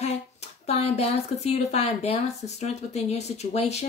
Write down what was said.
Okay? Find balance. Continue to find balance and strength within your situation.